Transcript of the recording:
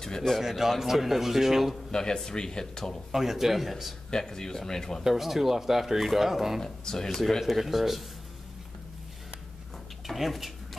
2 hits. Yeah. Okay, I dodge one and I lose a shield. No, he had 3 hit total. Oh, he had 3 hits. Yeah, because he was in range 1. There was 2 left after you dodged one. So So here's the crit. you gotta take a crit. 2 damage.